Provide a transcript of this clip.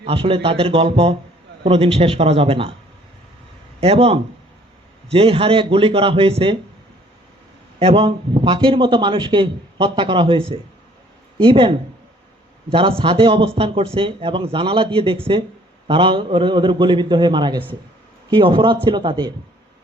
আসলে তাদের গল্প কোনোদিন শেষ করা যাবে না। এবং যেই হারে গুলি করা হয়েছে এবং পাখির মতো মানুষকে হত্যা করা হয়েছে, ইভেন যারা ছাদে অবস্থান করছে এবং জানালা দিয়ে দেখছে তারা ওদের গুলিবিদ্ধ হয়ে মারা গেছে। কি অপরাধ ছিল তাদের?